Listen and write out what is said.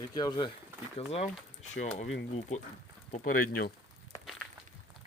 Як я вже і казав, що він був попередньо.